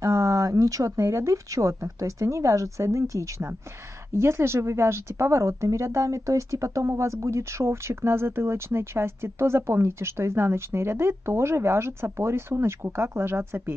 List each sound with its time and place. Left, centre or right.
0.0 s speech: right
4.1 s speech: right